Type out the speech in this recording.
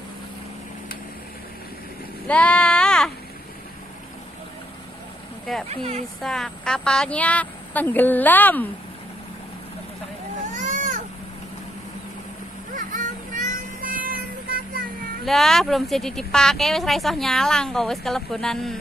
Lah, nggak bisa, kapalnya tenggelam. Lah, belum jadi dipakai, wis ra iso nyalang kok, wis kelebonan.